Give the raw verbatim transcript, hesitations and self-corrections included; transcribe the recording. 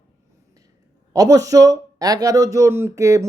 অবশ্য এগারো জনকে।